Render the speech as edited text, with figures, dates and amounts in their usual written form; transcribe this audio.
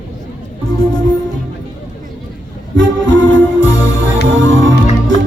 (no speech)